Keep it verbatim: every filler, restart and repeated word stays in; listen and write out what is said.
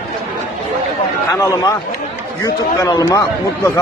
Kanalıma, YouTube kanalıma mutlaka.